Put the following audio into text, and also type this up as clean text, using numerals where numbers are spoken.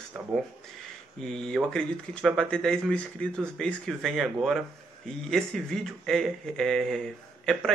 Tá bom? E eu acredito que a gente vai bater 10 mil inscritos mês que vem agora. E esse vídeo é para